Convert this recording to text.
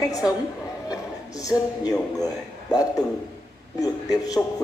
Cách sống. Rất nhiều người đã từng được tiếp xúc.